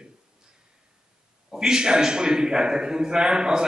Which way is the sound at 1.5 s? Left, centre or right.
Centre.